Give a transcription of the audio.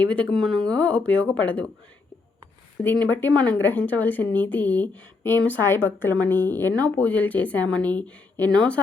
విధముగా ఉపయోగపడదు. దీన్ని బట్టి మనం గ్రహించవలసిన నీతి, మేము సాయి భక్తులమని, ఎన్నో పూజలు చేశామని, ఎన్నోసార్లు.